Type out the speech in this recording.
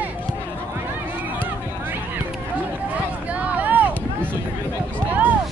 So you're gonna make mistakes.